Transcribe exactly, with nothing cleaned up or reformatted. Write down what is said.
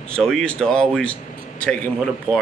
So he used to always take him to the park.